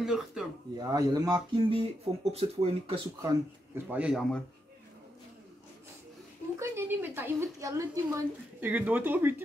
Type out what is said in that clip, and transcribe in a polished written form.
Ligte. Ja, julle maak Kimbi vir hom opsit voor hy in die kus ook gaan. Dis baie jammer. Hoe kan jy nie met hy vertel het nie, man? Ek het nooit geweet.